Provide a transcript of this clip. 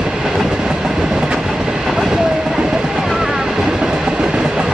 好攰啊，大佬啊！